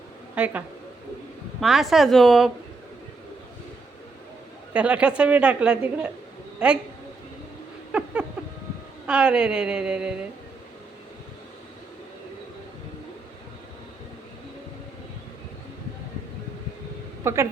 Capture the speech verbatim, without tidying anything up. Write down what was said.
आहे का? मासा झोप. त्याला कसं मी टाकला तिकडं. ऐक, अरे रे रे रे रे रे, पकड.